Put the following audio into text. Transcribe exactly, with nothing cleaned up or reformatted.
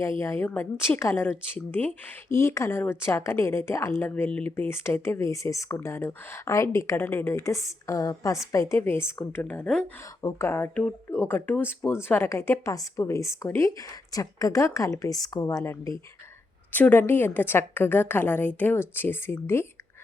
అయ్యాయో, మంచి కలర్ వచ్చింది. ఈ కలర్ వచ్చాక నేనైతే అల్లం వెల్లుల్లి పేస్ట్ అయితే వేసేసుకున్నాను. అండ్ ఇక్కడ నేనైతే పసుపు అయితే వేసుకుంటున్నాను. ఒక టూ ఒక టూ స్పూన్స్ వరకు అయితే పసుపు వేసుకొని చక్కగా కలిపేసుకోవాలండి. చూడండి ఎంత చక్కగా కలర్ అయితే వచ్చేసింది.